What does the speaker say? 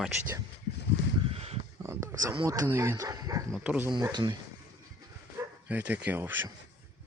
Бачить. Отак, замотаний він. Мотор замотаний. І таке, в общем.